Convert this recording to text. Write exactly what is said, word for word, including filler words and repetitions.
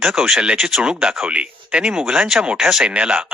कौशल्याची चुणूक दाखवली. त्यांनी मुघलांच्या मोठ्या सैन्याला.